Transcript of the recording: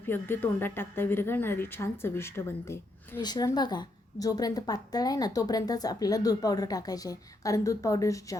अगदी तोंडात टाकता विरघळणारी छान चविष्ट बनते. मिश्रण बघा, जोपर्यंत पातळ आहे ना तोपर्यंतच आपल्याला दूध पावडर टाकायचे आहे, कारण दूध पावडरच्या.